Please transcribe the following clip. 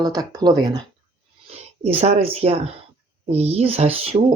Так половина. І зараз я її згасю.